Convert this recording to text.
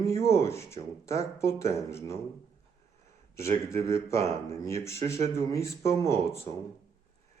Miłością tak potężną, że gdyby Pan nie przyszedł mi z pomocą,